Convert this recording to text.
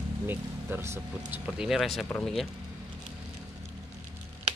mic tersebut. Seperti ini receiver micnya.